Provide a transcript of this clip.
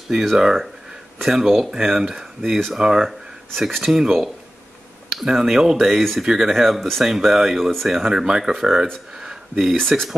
These are 10 volt and these are 16 volt. Now in the old days, if you're going to have the same value, let's say 100 microfarads, the 6.